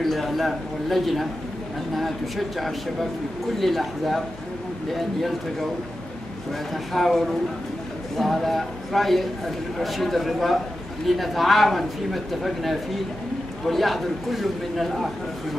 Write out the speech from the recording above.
الإعلام واللجنة أنها تشجع الشباب في كل الأحزاب لأن يلتقوا ويتحاوروا، وعلى رأي الرشيد الرضا لنتعاون فيما اتفقنا فيه، وليعذر كل منا الآخر فيما.